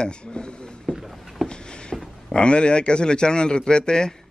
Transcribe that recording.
Hombre, ya casi le echaron el retrete.